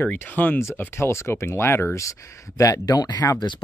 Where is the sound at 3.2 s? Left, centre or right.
Left.